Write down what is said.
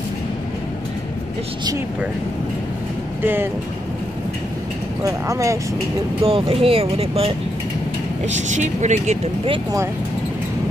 It's cheaper than, but I'm actually gonna go over here with it, but it's cheaper to get the big one.